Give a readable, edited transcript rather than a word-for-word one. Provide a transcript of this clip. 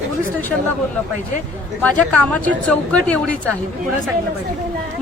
Police स्टेशनला बोललं पाहिजे. माझ्या कामाची चौकट एवढीच आहे, मी पुन्हा सांगितलं पाहिजे.